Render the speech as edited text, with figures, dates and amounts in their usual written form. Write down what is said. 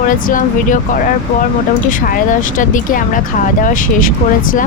করেছিলাম। ভিডিও করার পর মোটামুটি 10:30টার দিকে আমরা খাওয়া দাওয়া শেষ করেছিলাম।